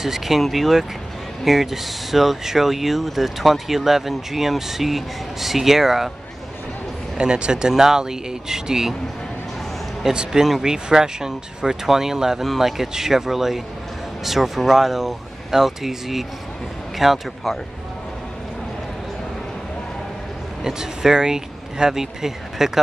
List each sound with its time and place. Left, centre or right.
0.0 s speech: centre
7.2 s speech: right
10.0 s speech: centre
20.6 s speech: centre